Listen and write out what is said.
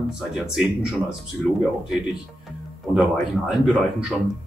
Seit Jahrzehnten schon als Psychologe auch tätig und da war ich in allen Bereichen schon.